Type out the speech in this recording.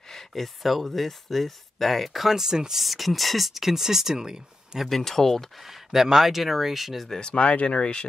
is so this, that. Consistently have been told that my generation is this, my generation.